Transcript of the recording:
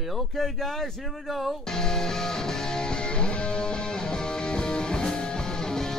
Okay, guys, here we go.